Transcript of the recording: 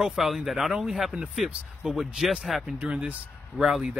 Profiling that not only happened to Phipps, but what just happened during this rally.